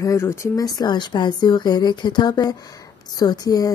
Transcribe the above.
روتین مثل آشپزی و غیره کتاب صوتی.